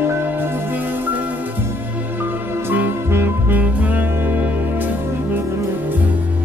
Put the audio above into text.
(no speech)